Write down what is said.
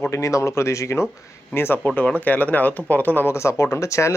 ഇനിയും നമ്മൾ പ്രതീക്ഷിക്കുന്നു. ഇനിയും സപ്പോർട്ട് വേണം. കേരളത്തിനകത്തും പുറത്തും നമുക്ക് സപ്പോർട്ടുണ്ട്. ചാനൽ.